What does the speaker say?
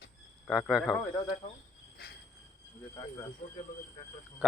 কাঁকড়া খাও। এটাও দেখাও।